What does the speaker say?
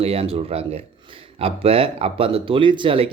ஐயான்னு சொல்கிறாங்க. அப்போ அந்த தொழிற்சாலைக்கு.